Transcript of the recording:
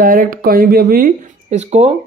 Direct कहीं भी अभी इसको।